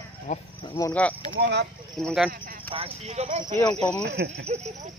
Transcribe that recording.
อ๋อน้ำมนต์ก็ มะม่วงครับ กินเหมือนกัน ที่ของผม